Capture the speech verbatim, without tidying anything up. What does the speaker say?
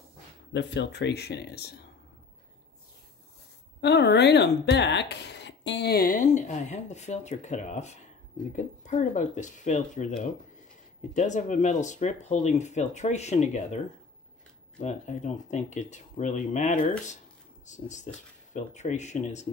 the filtration is. All right, I'm back, and I have the filter cut off. And the good part about this filter, though, it does have a metal strip holding the filtration together, but I don't think it really matters since this filtration is